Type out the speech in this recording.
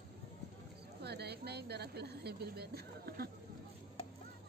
Wah, naik-naik dorang pilih bilbet.